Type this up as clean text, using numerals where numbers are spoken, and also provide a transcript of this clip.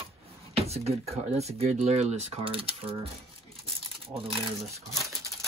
That's a good card. That's a good Lyrilusc card for all the Lyrilusc cards.